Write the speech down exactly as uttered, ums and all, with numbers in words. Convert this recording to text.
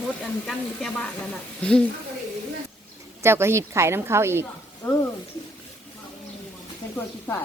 ดอันกันอยู่แค่บ้านนั่นน่ะ เจ้าก็หิดไข่น้ำเขาอีก เออ เป็นคนขี้ขลาด.